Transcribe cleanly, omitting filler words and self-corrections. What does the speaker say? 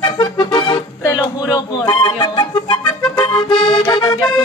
Te lo juro por Dios. Voy a cambiar tu